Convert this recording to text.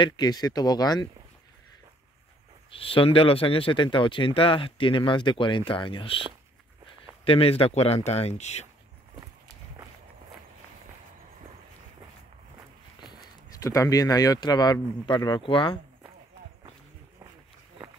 Que ese tobogán son de los años 70-80, tiene más de 40 años. Té més de 40 anys. Esto también hay otra barbacoa.